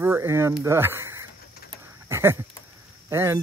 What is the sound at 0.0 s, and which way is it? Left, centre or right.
Speech, centre.